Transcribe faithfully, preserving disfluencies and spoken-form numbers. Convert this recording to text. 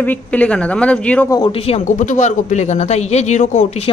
Week play करना था, मतलब जीरो का O T C हमको बुधवार को प्ले करना था। ये जीरो का O T C.